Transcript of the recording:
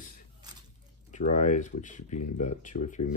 Dries, which should be in about 2 or 3 minutes.